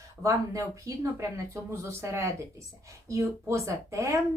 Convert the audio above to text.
Вам необхідно прямо на цьому зосередитися. І поза темним.